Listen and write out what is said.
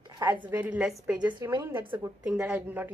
has very less pages remaining. That's a good thing that I did not